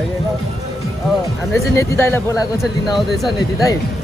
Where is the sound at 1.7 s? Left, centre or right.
Centre.